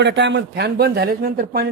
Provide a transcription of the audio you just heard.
थोड्या टायमात फॅन बंद झाल्याच्या नंतर पाणी.